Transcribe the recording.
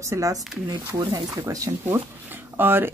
सबसे last unit 4 है, इसलिए क्वेश्चन 4। और।